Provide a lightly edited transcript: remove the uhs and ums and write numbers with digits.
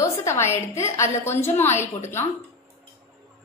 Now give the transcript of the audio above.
தோசை தவா எடுத்து அதில் கொஞ்சமாக ஆயில் போட்டுக்கலாம்.